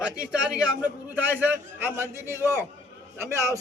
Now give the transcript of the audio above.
25 તારીખે અમને પૂરું થાય છે આ મંદિરની. જો તમે આવશો.